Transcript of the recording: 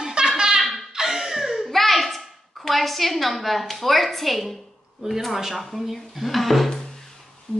Right, question number 14. We'll get on a shop one here.